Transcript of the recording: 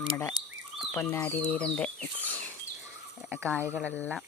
നമ്മുടെ പൊന്നാരി വീരന്റെ കായകളെല്ലാം.